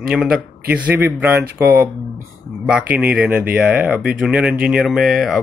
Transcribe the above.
ये मतलब किसी भी ब्रांच को अब बाकी नहीं रहने दिया है। अभी जूनियर इंजीनियर में।